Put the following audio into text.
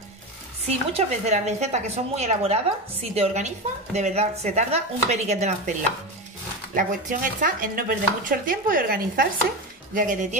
Si muchas veces las recetas que son muy elaboradas, si te organizas, de verdad, se tarda un periquete en hacerlas. La cuestión está en no perder mucho el tiempo y organizarse, ya que te